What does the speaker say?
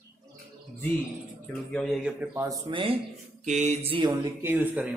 जी। चलो क्या हो जाएगी अपने पास में? के जी, ओनली के यूज करेंगे।